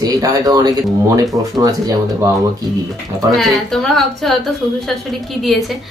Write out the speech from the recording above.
এটা হয়তো অনেকের মনে প্রশ্ন আছে যে আমাদের বাবা মা কি দিল। হ্যাঁ, তোমরা ভাবছো হয়তো শ্বশুর শাশুড়ি কি দিয়েছে।